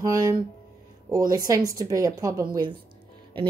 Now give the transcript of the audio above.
Home, or there seems to be a problem with an